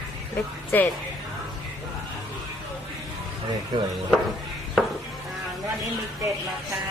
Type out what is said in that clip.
เลข7 เลขด้วย วันนี้มี7มาค่ะ